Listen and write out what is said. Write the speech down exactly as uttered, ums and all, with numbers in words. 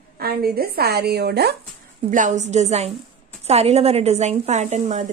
And இது சாரியோட blouse design. சாரியில் வர டிசைன் பேட்டர்ன் மாதிரி.